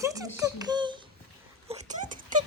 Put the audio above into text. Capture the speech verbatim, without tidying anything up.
Хто тут такий? А хто тут?